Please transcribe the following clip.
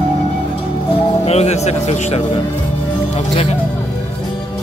Ber second söz işler bakalım. Abi second.